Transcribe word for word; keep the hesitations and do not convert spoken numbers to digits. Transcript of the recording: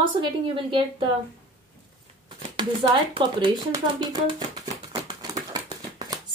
Also getting you will get the desired cooperation from people.